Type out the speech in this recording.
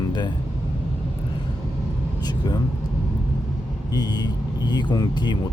근데 지금 이 220D.